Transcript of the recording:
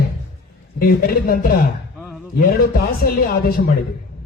ನೀವು ಹೇಳಿದ ನಂತರ 2 ತಾಸಲ್ಲಿ ಆದೇಶ ಮಾಡಿದ್ದೀವಿ.